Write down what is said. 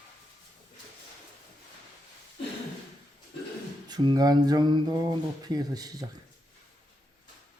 중간 정도 높이에서 시작.